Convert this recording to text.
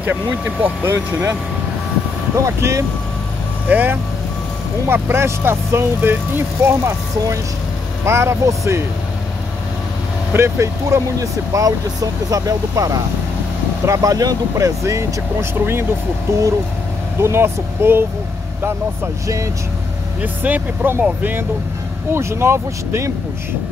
Que é muito importante, né? Então aqui é uma prestação de informações para você. Prefeitura Municipal de Santa Isabel do Pará, trabalhando o presente, construindo o futuro do nosso povo, da nossa gente e sempre promovendo os novos tempos.